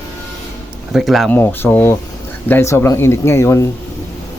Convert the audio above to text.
Reklamo. So dahil sobrang init ngayon,